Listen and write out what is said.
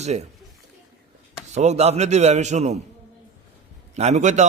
সবক আপনি দিবে, আমি শুনুম। আমি কইতাম।